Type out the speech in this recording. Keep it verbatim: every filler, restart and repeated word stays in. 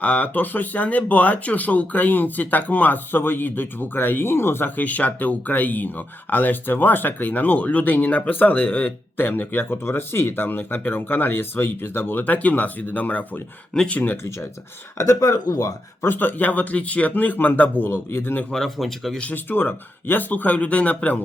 А то щось я не бачу, що українці так масово їдуть в Україну захищати Україну. Але ж це ваша країна. Ну, людині написали е, темник, як от в Росії, там у них на Первому каналі є свої піздаболи, так і в нас в єдиному марафоні. Нічим не відрізняється. А тепер увага. Просто я, в отличие від них, мандаболов, єдиних марафончиків і шестерок, я слухаю людей напряму.